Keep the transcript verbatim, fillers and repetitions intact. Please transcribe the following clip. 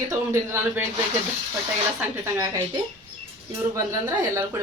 ತೊಗೊಂಬಿಟ್ಟಿನಿ ನಾನು ಬೆಳಿಗ್ಗೆ ಬೆಳಿಗ್ಗೆ ಎದ್ದು ಹೊಟ್ಟೆಗೆಲ್ಲ ಸಂಕಟ ಆಗೈತಿ. ಇವರು ಬಂದ್ರಂದ್ರೆ ಎಲ್ಲರೂ ಕೂಡ.